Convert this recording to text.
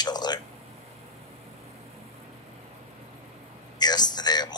Other. Yesterday.